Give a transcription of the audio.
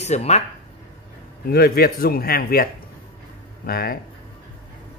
Smart, người Việt dùng hàng Việt. Đấy.